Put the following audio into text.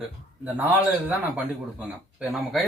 இந்த 4 இதுதான் நான் பண்ணி கொடுப்பேங்க. இப்போ நம்ம கையில்.